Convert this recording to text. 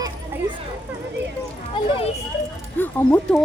ಅಲ್ಲಿ. ಅಮ್ಮ.